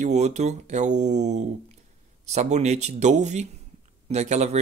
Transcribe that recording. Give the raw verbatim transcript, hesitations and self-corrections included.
E o outro é o sabonete Dove, daquela